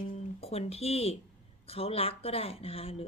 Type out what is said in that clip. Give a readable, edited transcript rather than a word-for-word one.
คนที่เขารักก็ได้นะคะ หรือ